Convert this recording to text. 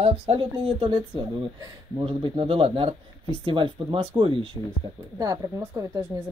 Абсолютно не то лицо. Думаю, может быть, ну да ладно. Арт-фестиваль в Подмосковье еще есть какой-то. Да, про Подмосковье тоже не